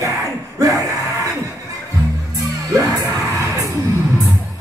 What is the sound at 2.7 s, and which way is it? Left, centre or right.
Music, right.